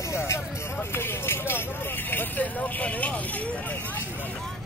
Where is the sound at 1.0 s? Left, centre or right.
Left.